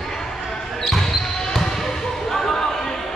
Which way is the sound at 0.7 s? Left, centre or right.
Centre.